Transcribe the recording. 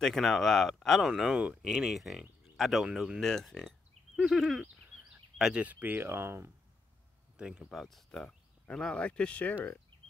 Thinking out loud. I don't know anything. I don't know nothing. I just be thinking about stuff. And I like to share it.